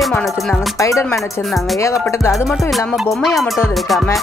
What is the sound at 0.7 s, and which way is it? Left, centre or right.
Speech, left.